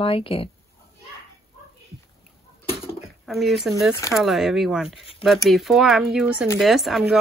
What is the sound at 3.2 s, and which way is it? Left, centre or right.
Speech, centre.